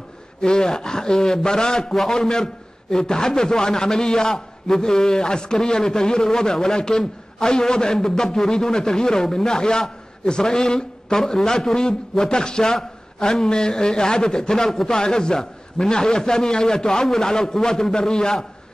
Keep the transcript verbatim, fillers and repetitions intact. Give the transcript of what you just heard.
باراك وأولمرت تحدثوا عن عملية عسكرية لتغيير الوضع، ولكن أي وضع بالضبط يريدون تغييره؟ من ناحية إسرائيل لا تريد وتخشى أن إعادة احتلال قطاع غزة، من ناحية ثانية هي تعول على القوات البرية.